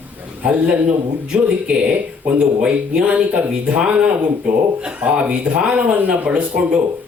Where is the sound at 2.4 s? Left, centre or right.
Right.